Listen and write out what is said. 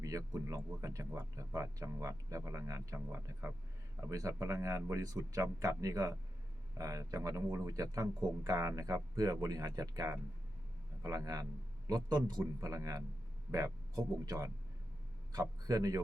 วิยกุลรองผู้ว่าการจังหวัดปลัดจังหวัดและพลังงานจังหวัดนะครับบริษัทพลังงานบริสุทธิ์จำกัดนี่ก็ จังหวัดหนองบัวลำภูจะตั้งโครงการนะครับ เพื่อบริหารจัดการ พลังงานลดต้นทุนพลังงานแบบครบวงจร ขับเคลื่อนนโย